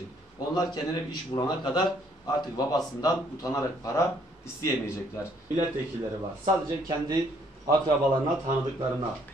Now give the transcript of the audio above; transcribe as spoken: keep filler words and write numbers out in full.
Onlar kendine bir iş bulana kadar artık babasından utanarak para isteyemeyecekler. Milletvekilleri var. Sadece kendi akrabalarına, tanıdıklarına.